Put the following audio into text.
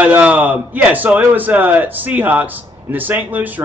But, yeah, so it was Seahawks in the St. Louis